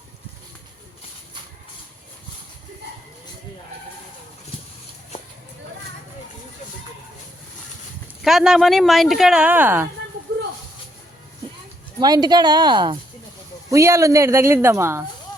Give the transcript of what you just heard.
కాదు నాగమణి, మా ఇంటికాడ ఉయ్యాలు ఉంది, తగిలిద్దామా?